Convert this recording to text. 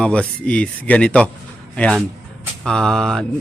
Boss is ganito. Ayan.